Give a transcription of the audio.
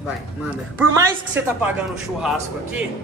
Vai, manda. Por mais que você tá pagando o churrasco aqui,